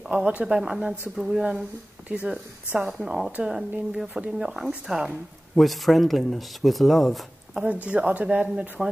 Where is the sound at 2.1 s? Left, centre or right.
Centre.